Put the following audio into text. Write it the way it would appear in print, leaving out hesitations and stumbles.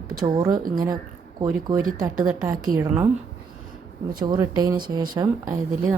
ചോറ് ഇങ്ങനെ കോരി കോരി തട്ട് തട്ടാക്കി ഇടണം. ചോറിട്ടതിന് ശേഷം ഇതിൽ.